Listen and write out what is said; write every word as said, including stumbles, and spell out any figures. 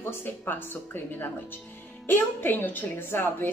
Você passa o creme da noite. Eu tenho utilizado